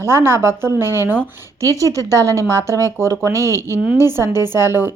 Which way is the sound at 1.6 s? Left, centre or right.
Left.